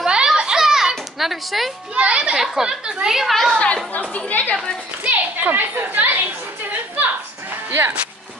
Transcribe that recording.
Naar de wc? Ja. Oké, kom. Dat hier huis zijn, want als die redder leeft en hij komt daarin, zitten hun vast. Ja.